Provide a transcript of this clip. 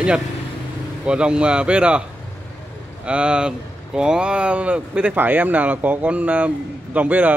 Nhật của dòng VR. Có bên tay phải em là có con dòng VR.